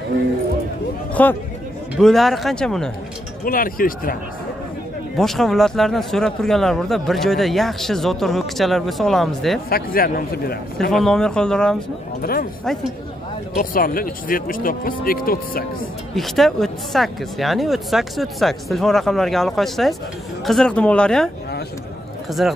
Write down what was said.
Xo'p, bo'lari qancha buni? Bularni kelishtiramiz. Boshqa viloyatlardan so'rab turganlar borda, bir joyda yaxshi zotor ho'kichalar bo'lsa olamiz deb. 8,5 bo'lsa beramiz. Telefon nomer qoldiramizmi? Qoldiramiz. Ayting. 90 379 238. 2 38, ya'ni 38 38. Telefon raqamlariga aloqa qilsangiz, qiziriq dumollar ya? Ha, shunday. Qiziriq.